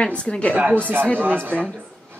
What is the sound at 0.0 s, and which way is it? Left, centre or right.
Speech, left.